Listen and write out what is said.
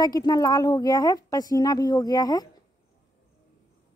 कितना लाल हो गया है, पसीना भी हो गया है।